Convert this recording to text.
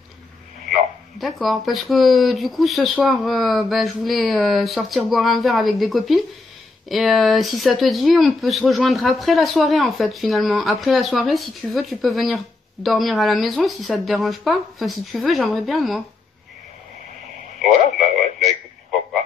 Non. D'accord, parce que du coup ce soir, bah, je voulais sortir boire un verre avec des copines. Et si ça te dit, on peut se rejoindre après la soirée en fait, finalement. Après la soirée, si tu veux, tu peux venir dormir à la maison si ça te dérange pas. Enfin, si tu veux, j'aimerais bien moi. Ouais, bah écoute, pourquoi pas.